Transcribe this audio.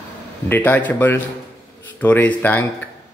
Detachable storage tank.